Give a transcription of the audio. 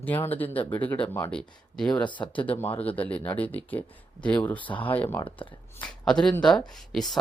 ಅಜ್ಞಾನದಿಂದ ಬಿಡುಗಡೆ ಮಾಡಿ ದೇವರ ಸತ್ಯದ ಮಾರ್ಗದಲ್ಲಿ ನಡೆಯೋದಕ್ಕೆ ದೇವರು ಸಹಾಯ ಮಾಡ್ತಾರೆ. ಅದರಿಂದ ಈ.